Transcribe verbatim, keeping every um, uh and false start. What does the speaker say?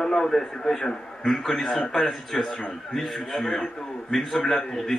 Nous ne connaissons pas la situation, ni le futur, mais nous sommes là pour défendre.